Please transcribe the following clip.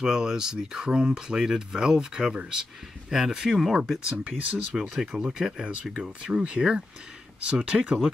Well as the chrome-plated valve covers. And a few more bits and pieces we'll take a look at as we go through here. So take a look.